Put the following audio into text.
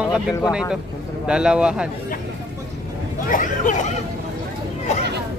Ang kambing po na ito. Dalawahan.